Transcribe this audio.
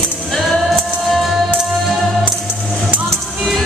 Love.